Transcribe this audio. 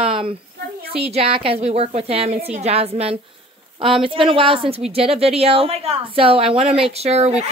See Jack as we work with him and see Jasmine. It's been a while since we did a video, so I want to make sure we